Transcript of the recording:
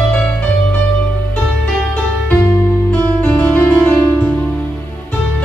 (no speech)